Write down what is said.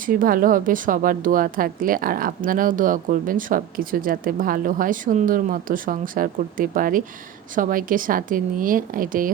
ভালো হবে সবার দোয়া থাকলে। আর আপনারাও দোয়া করবেন সব কিছু যাতে ভালো হয়, সুন্দর মতো সংসার করতে পারি সবাইকে সাথে নিয়ে, এটাই।